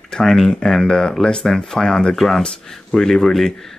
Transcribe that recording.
Tiny and less than 500 grams, really, really